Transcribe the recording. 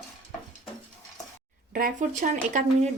Dry fruit छान एकाच minute.